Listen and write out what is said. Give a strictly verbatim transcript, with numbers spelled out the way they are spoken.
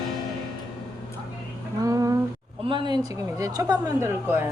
음, 엄마는 지금 이제 초밥 만들 거야.